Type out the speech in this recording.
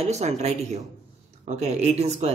Values and write here. Okay, 18 square.